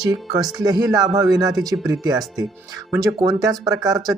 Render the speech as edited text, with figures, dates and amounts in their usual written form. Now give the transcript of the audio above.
कसल्याही लाभाविना तिची प्रीती असते. म्हणजे कोणत्याच प्रकारचं.